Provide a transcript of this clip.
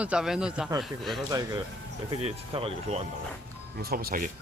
매노자, 매노자. 매노자 이거 되게 짙어가지고 좋아한다고. 한번 서보 자기.